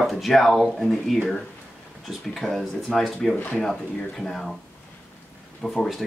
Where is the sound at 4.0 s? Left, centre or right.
Centre.